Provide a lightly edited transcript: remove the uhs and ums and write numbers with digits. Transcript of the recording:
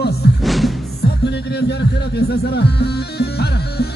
100 milyon diyar xêrat yese sera. Hara.